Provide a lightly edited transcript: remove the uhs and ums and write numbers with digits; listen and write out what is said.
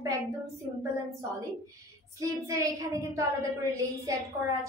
একদম simple and solid. স্লিভসের এখানে কিন্তু আলাদা করে লেস অ্যাড করা আছে।